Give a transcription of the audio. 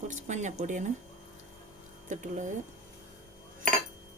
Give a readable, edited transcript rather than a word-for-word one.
കുറച്ച് മഞ്ഞൾപ്പൊടിയാണ് ഇട്ടിട്ടുള്ളത്.